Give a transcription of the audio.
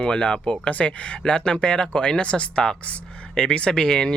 Wala po. Kasi lahat ng pera ko ay nasa stocks. Ibig sabihin,